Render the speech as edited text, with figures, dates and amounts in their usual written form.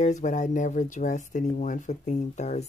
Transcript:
But I never dressed anyone for Theme Thursday.